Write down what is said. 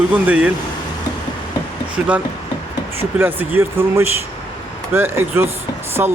Uygun değil. Şuradan şu plastik yırtılmış ve egzoz.